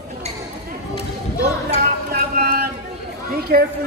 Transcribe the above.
Go black, laban! Be careful.